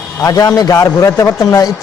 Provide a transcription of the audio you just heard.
আগে আমি ঘাড় ঘুরাইতে পারতাম না।